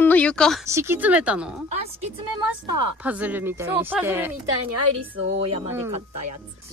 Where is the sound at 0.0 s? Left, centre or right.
Centre.